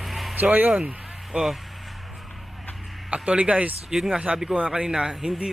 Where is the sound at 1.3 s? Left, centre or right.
Centre.